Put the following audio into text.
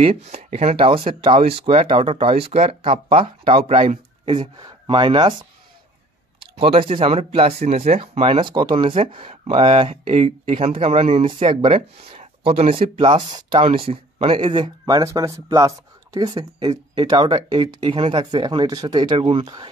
এখানে টাউ আছে, tau square, টাউটা tau square kappa tau prime. এই যে মাইনাস কত আসতেছে? আমরা প্লাস নিয়েছে, মাইনাস কত নিয়েছে? এখান থেকে আমরা নিয়ে নিচ্ছি একবারে কত নিছি? প্লাস টাউ নিছি, মানে এই যে minus minus plus, ঠিক আছে? এই টাউটা এইখানে থাকছে। এখন এটার সাথে এটার গুণ।